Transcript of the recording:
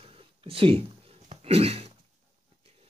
Sí.